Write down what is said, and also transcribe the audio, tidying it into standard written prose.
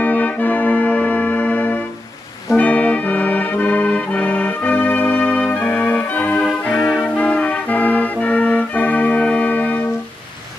(no speech)